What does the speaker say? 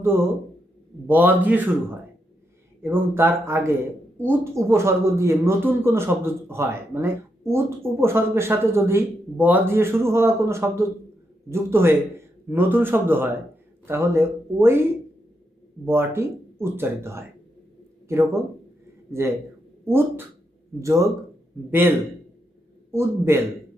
ব দিয়ে শুরু হয় এবং তার আগে উত উপসর্গ দিয়ে নতুন কোনো শব্দ হয়, মানে উত উপসর্গের সাথে যদি ব দিয়ে শুরু হওয়া কোনো শব্দ যুক্ত হয়ে নতুন শব্দ হয়, তাহলে ওই বটি উচ্চারিত হয়। কীরকম? যে উত যোগ বেল, উদ্বেল।